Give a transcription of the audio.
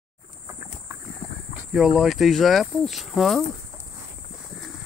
Y'all like these apples, huh?